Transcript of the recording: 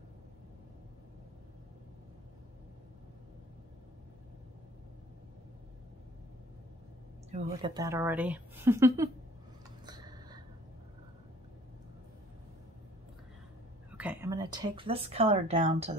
Oh, look at that already. Okay, I'm going to take this color down to